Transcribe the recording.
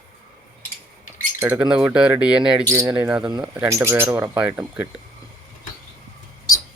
എടുക്കുന്ന കൂട്ടുകാർ DNA അടിച്ചു കഴിഞ്ഞാൽ ഇതിനകത്തുനിന്ന് 2 പേർ ഉറപ്പായിട്ടും കിട്ടും.